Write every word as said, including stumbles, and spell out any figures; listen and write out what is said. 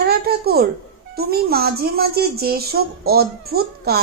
ঠাকুর, তুমি মাঝে মাঝে যেসব অদ্ভুত।